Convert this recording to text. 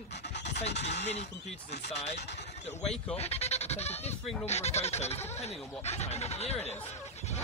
Essentially mini computers inside that wake up and take a differing number of photos depending on what time of year it is.